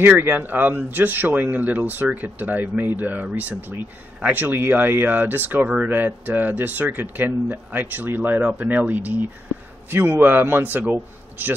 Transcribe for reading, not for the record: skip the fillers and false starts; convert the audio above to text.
Here again, just showing a little circuit that I've made recently. Actually, I discovered that this circuit can actually light up an LED a few months ago. It's just